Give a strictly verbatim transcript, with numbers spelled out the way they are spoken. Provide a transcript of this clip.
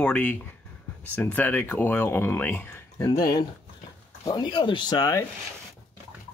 forty synthetic oil only. And then on the other side,